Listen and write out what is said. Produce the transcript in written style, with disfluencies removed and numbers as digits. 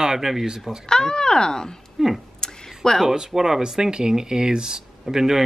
I've never used a Posca pen. Ah. Well, because what I was thinking is I've been doing